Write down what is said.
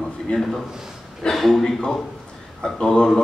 Conocimiento público a todos los